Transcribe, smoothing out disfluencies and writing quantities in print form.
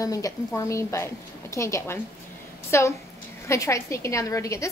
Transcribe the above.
and get them for me, but I can't get one. So I tried sneaking down the road to get this.